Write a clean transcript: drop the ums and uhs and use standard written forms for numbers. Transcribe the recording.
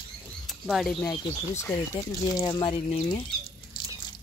बाड़े में आके ब्रश करे थे। ये है हमारी नीमी।